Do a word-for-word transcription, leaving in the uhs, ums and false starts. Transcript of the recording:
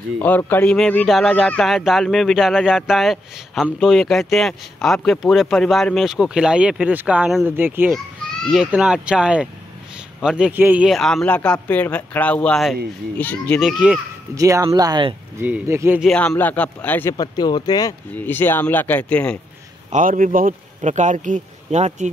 और कढ़ी में भी डाला जाता है, दाल में भी डाला जाता है। हम तो ये कहते हैं आपके पूरे परिवार में इसको खिलाइए, फिर इसका आनंद देखिए, ये इतना अच्छा है। और देखिए ये आंवला का पेड़ खड़ा हुआ है। जी, जी, इस जी देखिए ये आंवला है। जी। देखिए ये आंवला का ऐसे पत्ते होते हैं, इसे आंवला कहते हैं। और भी बहुत प्रकार की यहाँ चीज़।